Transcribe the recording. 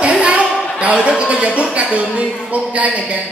Vậy sao? Trời đất, bây giờ bước ra đường đi, con trai ngày càng.